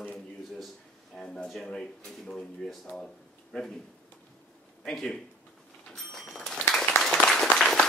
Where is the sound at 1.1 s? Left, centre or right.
Centre.